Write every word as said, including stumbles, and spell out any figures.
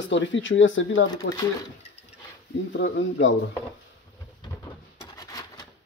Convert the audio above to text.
Orificiu iese bila după ce intră în gaură.